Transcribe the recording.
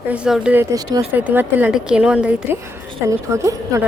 ಎಷ್ಟು ದೊಡ್ಡದೈತಿ, ಎಷ್ಟು ಮಸ್ತ್ ಐತಿ. ಮತ್ತು ಇಲ್ಲಿ ನಡಕ್ಕೆ ಏನೋ ಒಂದು ಐತ್ರಿ, ಸಮೀಪ ಹೋಗಿ ನೋಡೋಣ.